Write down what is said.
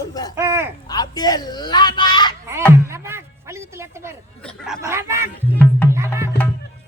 அப்படியே லபா. லபாக் பழுகத்துல எத்த பேரு. லபாக் லபாக்.